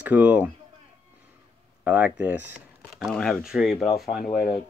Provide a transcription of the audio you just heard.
Cool. I like this. I don't have a tree, but I'll find a way to